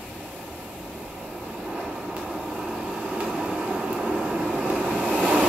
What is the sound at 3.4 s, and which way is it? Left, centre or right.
Vehicle, right.